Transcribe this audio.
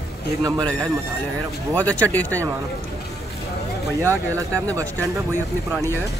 एक नंबर है यार, मसाले वगैरह बहुत अच्छा टेस्ट है ये मानो। भैया क्या लगता है अपने बस स्टैंड पे, वही अपनी पुरानी जगह।